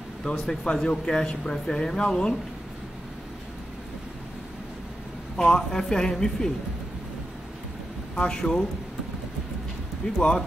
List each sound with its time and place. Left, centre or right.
0.2 s speech: centre
5.5 s speech: centre
8.2 s speech: centre
10.0 s speech: centre